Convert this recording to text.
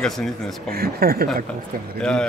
Tega se niti ne spomnim. Tako ste naredili. Ja.